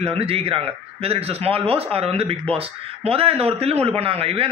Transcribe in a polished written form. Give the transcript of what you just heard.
வந்து ஜெயிக்கிறாங்க. Whether it's small boss or வந்து big pass. மொதல் இந்த ஒரு தில்லுமுள்ளு பண்ணாங்க. இவன்.